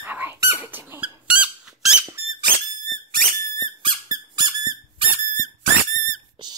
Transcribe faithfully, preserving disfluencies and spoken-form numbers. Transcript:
All right, give it to me.